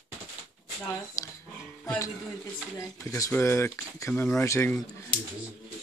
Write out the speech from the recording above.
No. Why are we doing this today? Because we're commemorating.